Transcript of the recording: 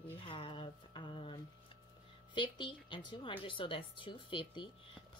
We have 50 and 200, so that's 250.